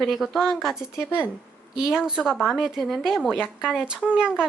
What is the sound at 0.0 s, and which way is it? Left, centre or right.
A woman's voice, centre.